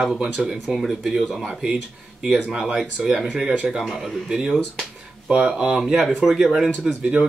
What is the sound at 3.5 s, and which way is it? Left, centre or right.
Speech, centre.